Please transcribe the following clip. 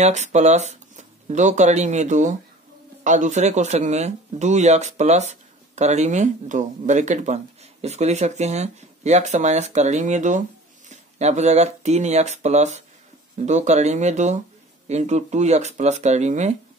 X plus 2 करड़ी में 2 और दूसरे कोष्टक में 2x plus करड़ी में 2 ब्रैकेट बंद। इसको लिख सकते हैं x minus करड़ी में 2, यहाँ पर जाएगा 3x plus 2 करड़ी में 2 into 2x plus करड़ी में।